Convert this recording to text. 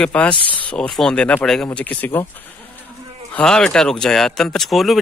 के पास और फोन देना पड़ेगा मुझे किसी को। हाँ बेटा रुक जा यार, तन पच खोलू।